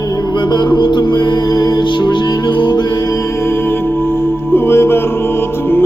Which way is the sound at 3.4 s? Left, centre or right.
Left.